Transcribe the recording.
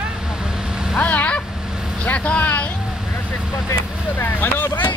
Ah, j'attends. Un ombré!